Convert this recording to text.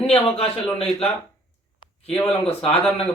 అన్ని అవకాశాలు ఉన్నాయి. ఇట్లా కేవలం ఒక సాధారణంగా.